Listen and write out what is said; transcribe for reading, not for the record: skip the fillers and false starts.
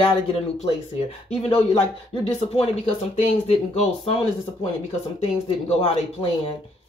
Got to get a new place here. Even though you're disappointed because some things didn't go. Someone is disappointed because some things didn't go how they planned.